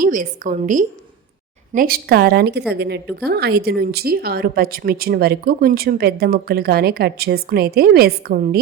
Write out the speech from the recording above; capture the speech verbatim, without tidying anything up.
వేసుకోండి. నెక్స్ట్ కారానికి తగినట్టుగా ఐదు నుంచి ఆరు పచ్చిమిర్చిని వరకు కొంచెం పెద్ద ముక్కలుగానే కట్ చేసుకుని అయితే వేసుకోండి.